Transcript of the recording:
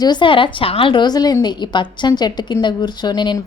చూసారా, చాలా రోజులైంది ఈ పచ్చని చెట్టు కింద కూర్చొని నేను.